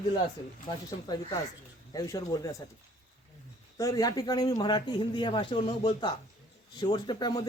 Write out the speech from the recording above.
दिला असेल भाषा क्षमता विकास या विषयावर बोलण्यासाठी. तर या ठिकाणी मी मराठी, हिंदी या भाषेवर न बोलता शेवटच्या टप्प्यामध्ये.